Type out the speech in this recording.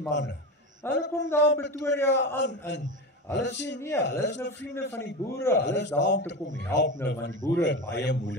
Manne. Hulle kom daar in Pretoria aan en hulle sê nee, hulle is nou vriende van die boere, hulle is daar om te kom help nou, want die boere het baie moeilik.